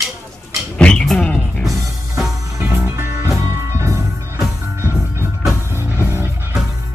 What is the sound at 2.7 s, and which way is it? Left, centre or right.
Music, right.